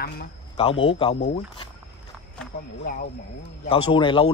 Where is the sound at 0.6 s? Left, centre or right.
Centre.